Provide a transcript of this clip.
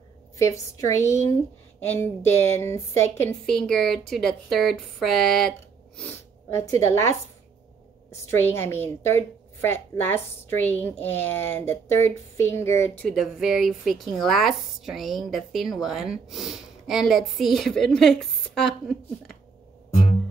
Fifth string, and then second finger to the third fret, to the last string, I mean third fret last string, and the third finger to the very freaking last string, the thin one. And let's see if it makes sound.